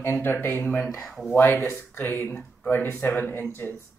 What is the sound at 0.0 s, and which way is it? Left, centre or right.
Speech, left.